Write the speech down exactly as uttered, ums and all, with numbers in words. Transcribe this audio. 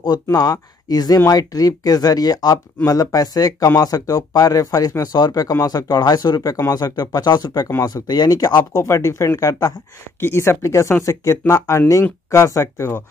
उतना इजी माई ट्रिप के ज़रिए आप मतलब पैसे कमा सकते हो। पर रेफर इसमें सौ रुपये कमा सकते हो, अढ़ाई सौ रुपये कमा सकते हो, पचास रुपये कमा सकते हो। यानी कि आपको ऊपर डिपेंड करता है कि इस एप्लीकेशन से कितना अर्निंग कर सकते हो।